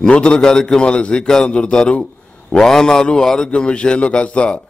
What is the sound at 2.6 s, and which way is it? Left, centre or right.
A man's voice, centre.